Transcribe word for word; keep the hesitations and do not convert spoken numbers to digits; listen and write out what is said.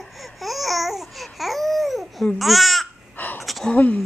Oh.